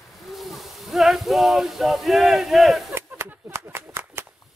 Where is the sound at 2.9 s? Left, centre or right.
Right.